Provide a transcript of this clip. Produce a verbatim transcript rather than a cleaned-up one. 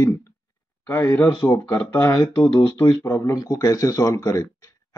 का error show up करता है। तो दोस्तों इस प्रॉब्लम को कैसे सॉल्व करें?